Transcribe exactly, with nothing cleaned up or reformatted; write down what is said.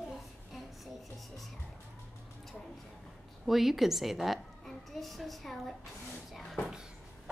And say this is how it turns out. Well, you could say that. And this is how it turns out.